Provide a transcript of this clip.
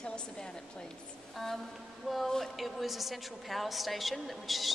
Tell us about it, please. Well, it was a central power station which